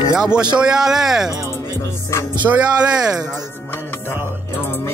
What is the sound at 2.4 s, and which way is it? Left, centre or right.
Speech, right.